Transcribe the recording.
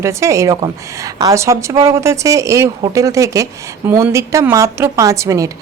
হচ্ছে এরকম। আর সবচেয়ে বড় কথা হচ্ছে এই হোটেল থেকে মন্দিরটা মাত্র 5 মিনিট।